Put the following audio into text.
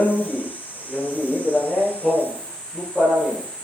연기, 그 다음에 동, 육바라밀.